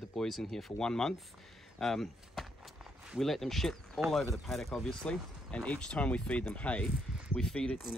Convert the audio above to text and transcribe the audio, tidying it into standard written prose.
The boys in here for 1 month. We let them shit all over the paddock, obviously, and each time we feed them hay, we feed it in